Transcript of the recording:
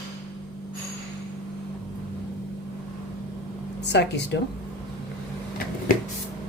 Sakis dong.